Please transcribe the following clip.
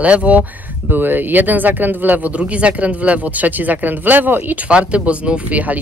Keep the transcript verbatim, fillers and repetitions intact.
Lewo, były jeden zakręt w lewo, drugi zakręt w lewo, trzeci zakręt w lewo i czwarty, bo znów jechaliśmy.